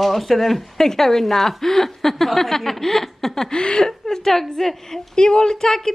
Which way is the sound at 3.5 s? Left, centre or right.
Left.